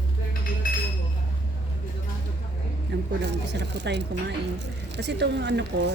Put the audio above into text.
Yan po, nag-umpisa na po tayong kumain. Kasi itong ano ko,